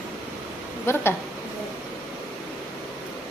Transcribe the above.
बरं का?